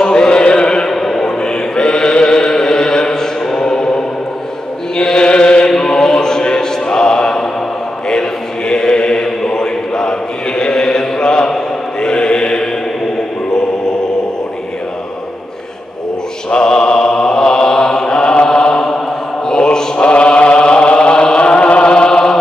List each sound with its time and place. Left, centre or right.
0.0 s chant: left
0.8 s a sound: centre
4.9 s chant: centre
5.7 s a sound: centre
8.1 s chant: centre
13.5 s music: centre
16.4 s mantra: left
20.0 s chant: left